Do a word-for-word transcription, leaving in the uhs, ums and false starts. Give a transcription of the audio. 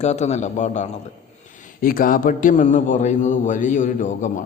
നിലപാടാണത്. ഈ കാപട്യം എന്ന് പറയുന്നത് വലിയൊരു രോഗമാണ്.